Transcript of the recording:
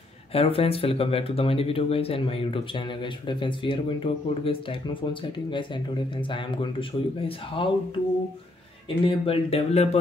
Hello friends, welcome back to the my video guys and my YouTube channel guys. Today friends, we are going to talk about guys Tecno phone setting guys, and today friends I am going to show you guys how to enable developer